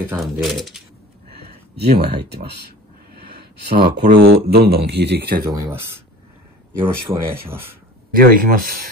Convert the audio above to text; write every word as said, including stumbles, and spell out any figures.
たんで、じゅうまい入ってます。さあ、これをどんどん引いていきたいと思います。よろしくお願いします。では行きます。